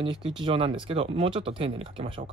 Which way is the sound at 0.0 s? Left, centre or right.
Centre.